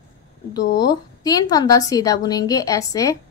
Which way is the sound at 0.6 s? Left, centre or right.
Left.